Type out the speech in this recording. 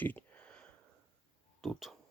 Тут.